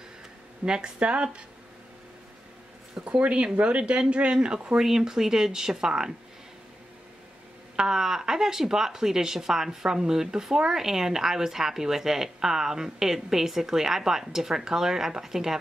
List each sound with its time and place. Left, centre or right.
0.7 s speech: right
3.0 s speech: right
4.7 s speech: centre
7.7 s speech: centre